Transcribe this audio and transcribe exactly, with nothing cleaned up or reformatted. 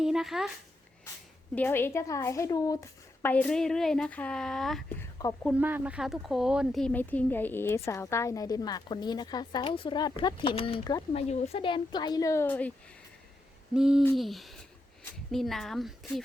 นี้นะคะ เดี๋ยวเอจะถ่ายให้ดูไปเรื่อยๆนะคะ ขอบคุณมากนะคะทุกคนที่ไม่ทิ้งยายเอสาวใต้ในเดนมาร์กคนนี้นะคะ สาวสุราษฎร์พลัดถิ่นพลัดมาอยู่สะแดนไกลเลย นี่ นี่น้ำที่